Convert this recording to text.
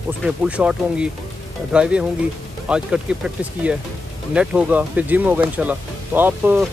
उसमें pull shot होंगी, ड्राइवें होंगी। आज कट की प्रैक्टिस की है, नेट होगा, फिर जिम होगा इंशाल्लाह। तो आप।